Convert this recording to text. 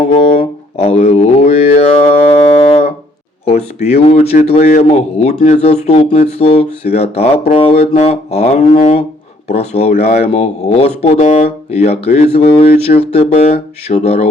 Алілуя! Оспівуючи Твоє могутнє заступництво, свята праведна Анно, прославляємо Господа, який звеличив тебе, що дарував.